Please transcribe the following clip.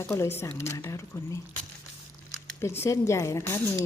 ก็เลยสั่งมาได้ทุกคนนี่ เป็นเส้นใหญ่นะคะ มี